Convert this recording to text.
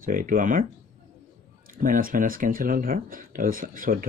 চ' এইটো আমাৰ minus minus cancel হ'ল ধৰা। তাৰপিছত 14।